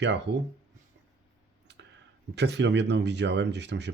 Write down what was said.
Piachu. Przed chwilą jedną widziałem, gdzieś tam się